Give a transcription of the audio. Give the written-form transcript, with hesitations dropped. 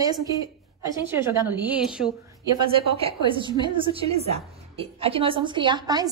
Mesmo que a gente ia jogar no lixo, ia fazer qualquer coisa de menos utilizar. E aqui nós vamos criar.